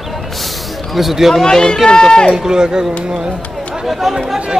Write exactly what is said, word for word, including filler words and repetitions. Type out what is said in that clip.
Eso te iba a preguntar por qué nunca juega un club acá con uno allá.